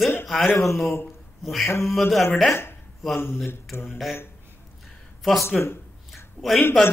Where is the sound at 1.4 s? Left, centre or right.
Centre.